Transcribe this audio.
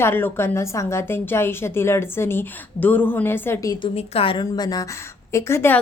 चार लोकांना सांगा, त्यांच्या आयुष्यातील अडचणी दूर होण्यासाठी तुम्ही कारण बना. एखाद्या.